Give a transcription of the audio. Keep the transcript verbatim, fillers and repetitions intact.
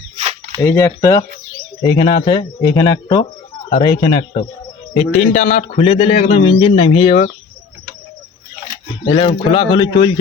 এই যে একটা এইখানে আছে, এইখানে একটা আর এইখানে একটা, এই তিনটা নাট খুলে দিলে একদম ইঞ্জিন নামিয়ে যাবে। এলে খোলা খুলি চলছে।